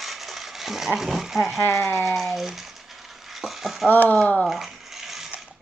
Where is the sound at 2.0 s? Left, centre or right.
Centre.